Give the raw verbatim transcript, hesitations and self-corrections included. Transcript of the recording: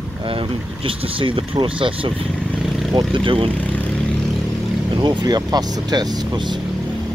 Um, just to see the process of what they're doing, and hopefully I pass the test, because